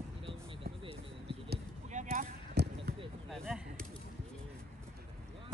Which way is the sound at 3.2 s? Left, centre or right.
Centre.